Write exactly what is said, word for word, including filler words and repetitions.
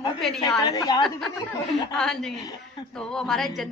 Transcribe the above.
मुंह पे नहीं आ रहा। याद भी नहीं। हाँ जी, तो वो हमारे।